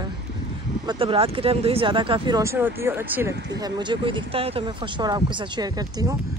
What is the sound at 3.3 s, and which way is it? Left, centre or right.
Speech, right.